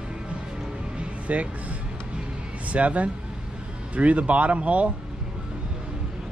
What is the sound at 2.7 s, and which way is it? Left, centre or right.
Speech, right.